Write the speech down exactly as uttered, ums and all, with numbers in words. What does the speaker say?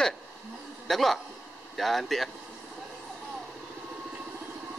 Dah keluar? Cantik lah.